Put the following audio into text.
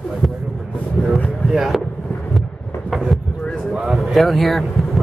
Yeah. Where is it? Down here.